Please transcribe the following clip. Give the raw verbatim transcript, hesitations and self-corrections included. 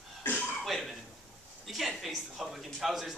Wait a minute. You can't face the public in trousers.